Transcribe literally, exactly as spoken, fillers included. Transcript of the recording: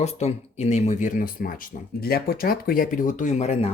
Просто і неймовірно смачно. Для початку я підготую маринад.